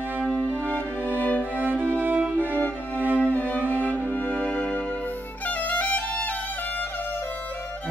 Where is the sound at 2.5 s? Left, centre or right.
Left.